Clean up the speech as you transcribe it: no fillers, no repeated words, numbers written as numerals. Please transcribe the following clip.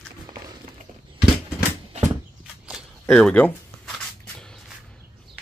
Here we go.